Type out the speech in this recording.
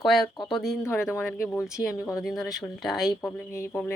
কতদিন ধরে তোমাদেরকে বলছি আমি, কতদিন ধরে শরীরটা এই প্রবলেম এই প্রবলেম।